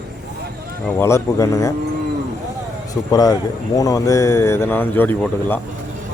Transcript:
வளர்ப்பு கன்றுங்க சூப்பராக இருக்குது. மூணு வந்து எதுனாலும் ஜோடி போட்டுக்கலாம்.